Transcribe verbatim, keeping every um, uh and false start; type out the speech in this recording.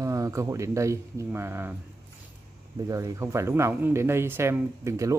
Cơ hội đến đây, nhưng mà bây giờ thì không phải lúc nào cũng đến đây xem từng cái lỗ.